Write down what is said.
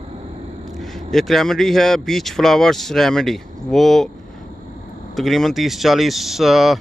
एक रेमेडी है बीच flowers remedy, वो तकरीबन 30-40।